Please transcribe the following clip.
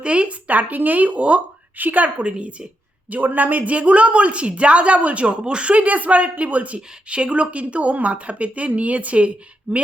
স্টার্টিংয়েই ও স্বীকার করে নিয়েছে যে ওর নামে যেগুলো বলছি, যা যা বলছি, অবশ্যই ডেসপারেটলি বলছি, সেগুলো কিন্তু ও মাথা পেতে নিয়েছে।